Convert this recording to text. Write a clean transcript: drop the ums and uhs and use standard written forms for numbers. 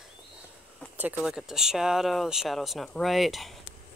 Take a look at the shadow. The shadow's not right.